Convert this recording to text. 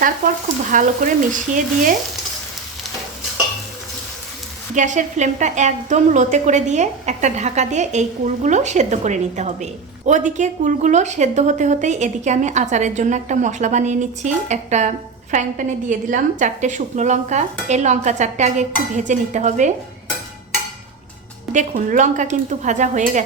তারপর খুব ভালো করে মিশিয়ে দিয়ে গ্যাসের ফ্লেমটা একদম লোতে করে দিয়ে একটা ঢাকা দিয়ে এই কুলগুলো সেদ্ধ করে নিতে হবে। ওদিকে কুলগুলো সেদ্ধ হতে হতেই এদিকে আমি আচারের জন্য একটা মশলা বানিয়ে নিচ্ছি। একটা ফ্রাইং প্যানে দিয়ে দিলাম 4টে শুকনো লঙ্কা। এই লঙ্কা 4টে আগে একটু ভেজে নিতে হবে। দেখুন লঙ্কা কিন্তু ভাজা হয়ে গেছে।